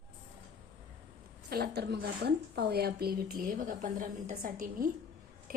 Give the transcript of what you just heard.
चला तर मग आपण पाहूया आपली विटली. हे बघा, 15 मिनिटासाठी मी.